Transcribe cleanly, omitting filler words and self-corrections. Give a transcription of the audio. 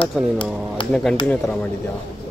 ಅಥವಾ ನೀನು ಅದನ್ನೇ ಕಂಟಿನ್ಯೂ ಥರ ಮಾಡಿದ್ಯಾ?